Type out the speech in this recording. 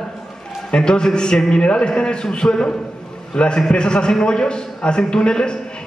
Entonces, si el mineral está en el subsuelo, las empresas hacen hoyos, hacen túneles.